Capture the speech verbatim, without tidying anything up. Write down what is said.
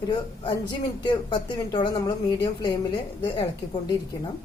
ഒരു അഞ്ച് മിനിറ്റ് പത്ത് മിനിറ്റോളം നമ്മൾ മീഡിയം ഫ്ലെയിമിൽ ഇത് ഇളക്കിക്കൊണ്ടിരിക്കണം.